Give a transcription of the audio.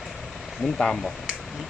หมุนตามบ่